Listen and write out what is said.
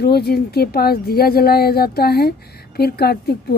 रोज इनके पास दिया जलाया जाता है। फिर कार्तिक।